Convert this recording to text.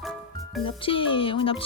납치, 납치.